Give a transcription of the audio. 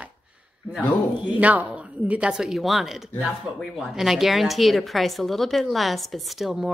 No, that's what you wanted. Yeah. That's what we wanted. And I guaranteed a price a little bit less, but still more.